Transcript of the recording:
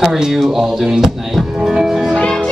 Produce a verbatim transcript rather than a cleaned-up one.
How are you all doing tonight?